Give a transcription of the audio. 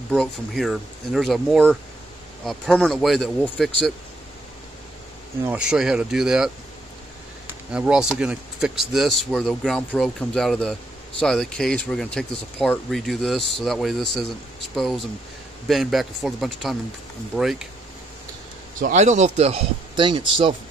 Broke from here, and there's a more permanent way that we'll fix it. And I'll show you how to do that. And we're also going to fix this where the ground probe comes out of the side of the case. We're going to take this apart, redo this, so that way this isn't exposed and bang back and forth a bunch of time and break. So I don't know if the thing itself